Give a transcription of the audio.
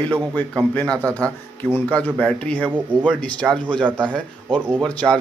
कई लोगों को एक कंप्लेन आता था कि उनका जो बैटरी है वो ओवर डिस्चार्ज हो जाता है और ओवर चार्ज।